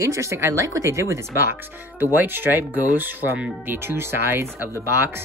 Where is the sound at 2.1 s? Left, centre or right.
Right.